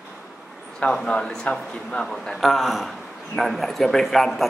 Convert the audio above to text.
ชอบนอนหรือชอบกินมากกว่ากัน นั่นแหละจะเป็นการตัด